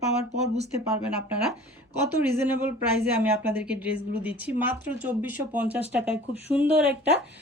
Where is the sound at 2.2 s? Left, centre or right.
Centre.